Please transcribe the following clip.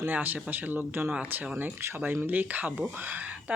আশেপাশের লোকজনও আছে অনেক, সবাই মিলেই খাবো।